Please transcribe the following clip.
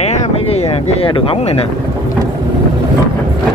Mấy cái đường ống này nè.